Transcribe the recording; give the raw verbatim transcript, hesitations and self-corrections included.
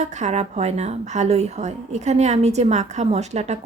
খারাপ হয় না, ভালোই হয়। এখানে আমি যে মাখা মশলাটা।